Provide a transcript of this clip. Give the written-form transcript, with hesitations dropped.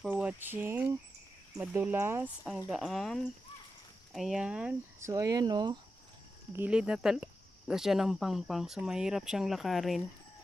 For watching. Madulas ang daan. Ayan. So, ayan oh. Gilid na talaga siya ng pangpang. So, mahirap siyang lakarin.